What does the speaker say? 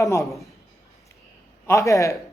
ஆகும். ஆக.